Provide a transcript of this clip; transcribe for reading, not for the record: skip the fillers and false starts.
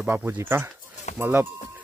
बापूजी का मतलब।